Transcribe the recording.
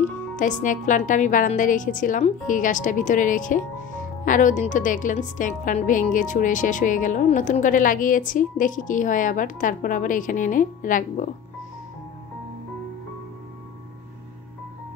তাই স্নেক প্লান্টটা আমি বারান্দায় রেখেছিলাম এই গাছটা ভিতরে রেখে। আর ওদিন তো দেখলেন স্নেক প্লান্ট ভেঙে চুড়ে শেষ হয়ে গেল। নতুন করে লাগিয়েছি, দেখি কি হয় আবার, তারপর আবার এখানে এনে রাখবো।